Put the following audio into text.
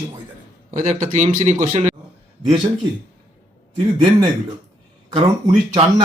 ময়দানে। ওই তো একটা টিএমসি নিয়ে কোশ্চেন দিয়েছেন কি? তিনি দেন না এগুলো, কারণ উনি চান না।